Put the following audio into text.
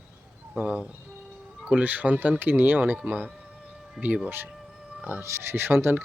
কোলের সন্তানকে নিয়ে অনেক মা বিয়ে বসে, আর সেই সন্তানকে।